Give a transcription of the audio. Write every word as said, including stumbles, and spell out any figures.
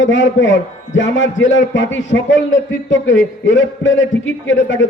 হওয়ার পর যে আমার জেলার পার্টির সকল নেতৃত্বকে এরোপ্লেনে টিকিট কেটে তাকে।